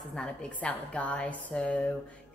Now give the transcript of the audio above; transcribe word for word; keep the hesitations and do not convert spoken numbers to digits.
Is not a big salad guy, so